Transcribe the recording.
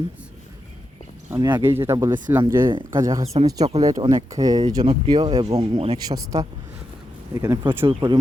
আমি আগেই যেটা বলেছিলাম যে কাজাখস্তানের চকলেট অনেক জনপ্রিয় এবং অনেক সস্তা। এখানে প্রচুর পরিমাণ।